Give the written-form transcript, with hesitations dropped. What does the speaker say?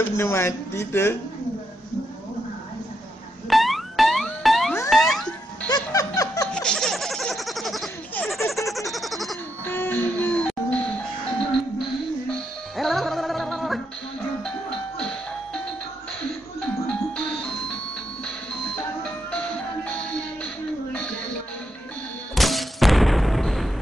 Udah mati tuh.